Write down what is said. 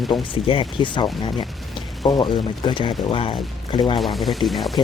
ตรงสี่แยกที่สองนะเนี่ย ก็มันก็จะแบบว่าเขาเรียกว่าวางไม่ค่อยติดนะโอเค